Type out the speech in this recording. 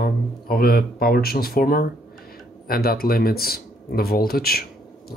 of the power transformer, and that limits the voltage.